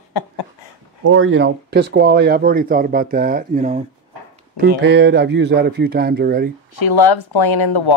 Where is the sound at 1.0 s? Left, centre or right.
Right.